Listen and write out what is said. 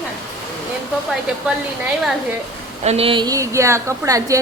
N પપ્પા કે પલ્લીને આવ્યા છે અને ઈ ગયા કપડાં ચેન્જ.